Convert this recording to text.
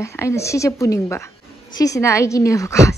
ꯑꯩꯅ ꯁꯤꯁꯦ ꯄꯨꯅꯤꯡꯕ, ꯁꯤꯁꯤꯅ ꯑꯩꯒꯤꯅꯦꯕꯀꯣ.